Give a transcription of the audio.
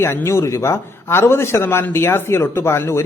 500 രൂപ. 60% DRCL ഒട്ടുപാലിന് 1.